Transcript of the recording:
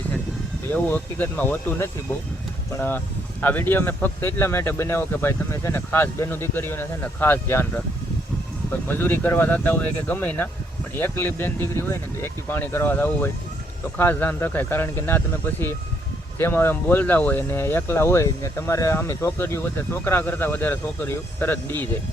છે. તો એવું હકીકતમાં હોતું નથી બહુ. પણ આ વિડીયો મેં ફક્ત એટલા માટે બનાવ્યો કે ભાઈ, તમે છે ને ખાસ બેનો દીકરીઓને છે ને ખાસ ધ્યાન રાખો. ભાઈ, મજૂરી કરવા જતા હોય કે ગમે ના, પણ એકલી બેન દીકરી હોય ને તો એકી પાણી કરવા જવું હોય તો ખાસ ધ્યાન રખાય, કારણ કે ના તમે પછી જેમ હવે એમ બોલતા હોય ને એકલા હોય ને તમારે આમે છોકરીઓ વધારે, છોકરા કરતાં વધારે છોકરીઓ તરત બી જાય.